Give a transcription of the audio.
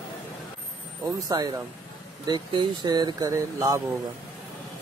ओम साईराम. देखते ही शेयर करें, लाभ होगा.